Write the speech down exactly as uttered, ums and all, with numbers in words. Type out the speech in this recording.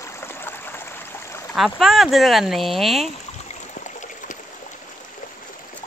아빠가 들어갔네.